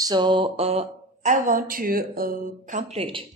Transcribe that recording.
So I want to complete.